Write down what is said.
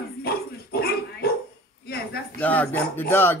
Yes, that's Dog, the dog.